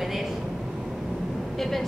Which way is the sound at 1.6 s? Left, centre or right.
Centre.